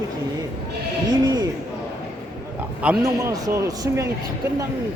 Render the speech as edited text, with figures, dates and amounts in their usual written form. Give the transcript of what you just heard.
이미 압록으로서 수명이 다 끝난.